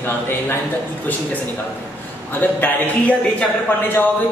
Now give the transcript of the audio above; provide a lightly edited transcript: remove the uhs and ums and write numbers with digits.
निकालते हैं, लाइन का इक्वेशन कैसे निकालते हैं। अगर डायरेक्टली आप ये चैप्टर पढ़ने जाओगे।